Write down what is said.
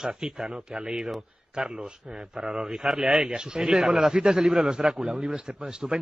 Cita, ¿no?, que ha leído Carlos, para horrorizarle a él y a sus Bueno, la cita es del libro de los Drácula, un libro estupendo.